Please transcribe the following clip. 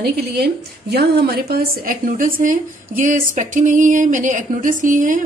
के लिए यहाँ हमारे पास एग नूडल्स हैं, ये स्पैगेटी नहीं है, मैंने एग नूडल्स लिए हैं।